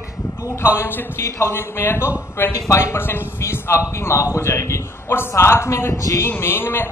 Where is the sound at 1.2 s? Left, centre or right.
Left.